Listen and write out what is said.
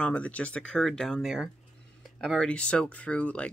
That just occurred down there. I've already soaked through like